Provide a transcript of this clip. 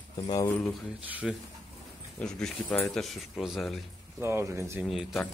Te małe luchy, trzy. Już byśki prawie też już prozeli. Dobrze, więcej mniej tak.